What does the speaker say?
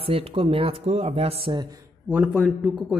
8 को म्याथको अभ्यास 1.2 को।